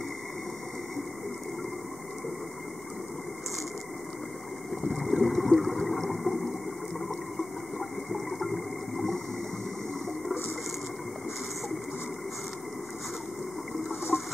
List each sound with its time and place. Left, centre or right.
4.8 s water: centre
8.1 s water: centre
14.1 s chicken: centre